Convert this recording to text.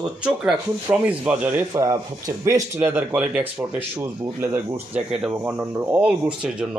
তো চোখ রাখুন প্রমিস বাজারে সবচেয়ে best leather quality এক্সপোর্টের shoes, boot, leather goods, jacket এবং অন্যান্য অল গুডসের জন্য।